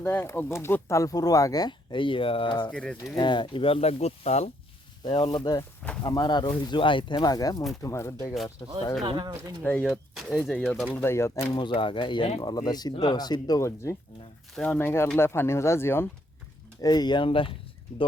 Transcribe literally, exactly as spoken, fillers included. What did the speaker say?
Guttal puro age ei হ্যাঁ, এবার গুত্তাল। তাই আলাদা আমার আরো কিছু আইটেম আগে মুই তোমার দেখার চেষ্টা করিম। তাই ইয়ত এই যে ইয়ত আলাদা ইয়ত এক মজা আগে, ইয়ান আলাদা সিদ্ধ সিদ্ধ করছি। তাই অনেকে আলাদা পানি হজা জিয়ন এই ইয়ান।